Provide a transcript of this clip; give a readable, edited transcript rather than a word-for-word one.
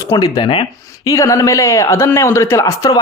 ಕೊಂಡಿದ್ದೇನೆ. ಈಗ ನನ್ನ ಮೇಲೆ ಅದನ್ನೇ ಒಂದು ರೀತಿಯಲ್ಲಿ ಅಸ್ತ್ರವಾಗಿ.